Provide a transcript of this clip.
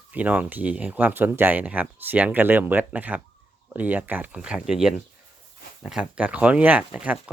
พี่น้องที่ให้ความสนใจนะครับ เสียงก็เริ่มเบิดนะครับพอดีอากาศค่อนข้างจะเย็น นะครับก็ขออนุญาตนะครับ